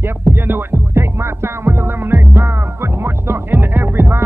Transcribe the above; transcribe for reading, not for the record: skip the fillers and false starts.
Yep, you know it. Take my time with the lemonade rhyme. Put much thought into every line.